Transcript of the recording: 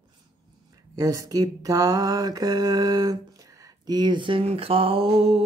Es gibt Tage, die sind grau.